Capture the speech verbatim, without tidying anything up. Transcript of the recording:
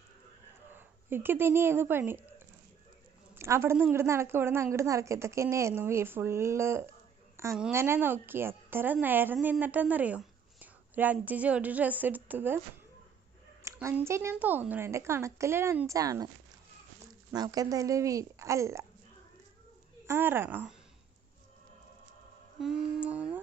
എനിക്ക് തന്നെയായിരുന്നു പണി. അവിടെ നിന്ന് ഇങ്ങോട്ട് നടക്കുക, ഇവിടെ നിന്ന് അങ്ങോട്ട് നടക്കുക, ഇതൊക്കെ തന്നെയായിരുന്നു ഫുള്ള്. അങ്ങനെ നോക്കി എത്ര നേരം നിന്നിട്ടെന്നറിയോ ഒരു അഞ്ച് ജോഡി ഡ്രസ്സ് എടുത്തത്. അഞ്ച് തന്നെയാന്ന് തോന്നുന്നു, എന്റെ കണക്കിലൊരു അഞ്ചാണ്. നമുക്കെന്തായാലും വീ അല്ല ആറാണോ? മൂന്ന്.